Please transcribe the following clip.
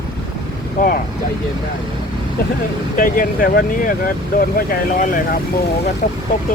ก็ ใจเย็นได้ ใจเย็นแต่วันนี้ก็โดนเพราะใจร้อนเลยครับโมโหก็ตบตบ